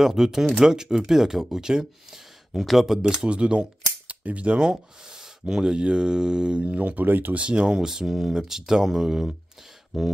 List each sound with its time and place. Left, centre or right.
0.0 s speech: centre
3.0 s speech: centre
4.6 s speech: centre; by 7.3 s right
7.3 s speech: right
9.9 s a sound: centre